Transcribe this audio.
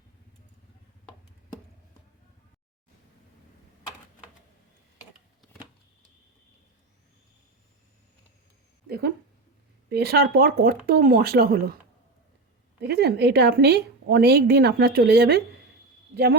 দেখুন, পেশার পর কত মশলা হলো, দেখেছেন? এটা আপনি অনেক দিন আপনার চলে যাবে। যেমন।